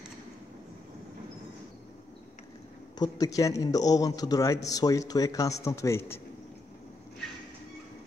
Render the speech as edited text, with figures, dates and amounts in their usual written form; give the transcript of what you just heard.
Put the can in the oven to dry the soil to a constant weight.